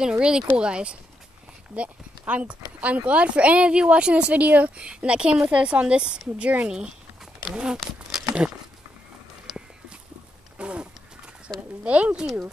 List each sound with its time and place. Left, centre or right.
0.0 s speech: centre
10.6 s a sound: centre
11.5 s speech: right
11.8 s speech: right